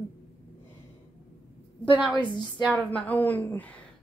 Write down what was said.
But that was just out of my own.